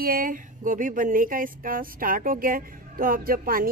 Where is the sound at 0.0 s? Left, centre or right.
Right.